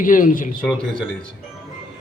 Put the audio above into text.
উনি 16 থেকে চালিয়েছি।